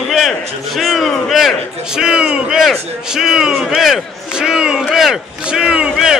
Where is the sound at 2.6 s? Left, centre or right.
Centre.